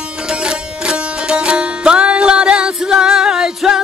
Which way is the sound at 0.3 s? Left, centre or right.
Centre.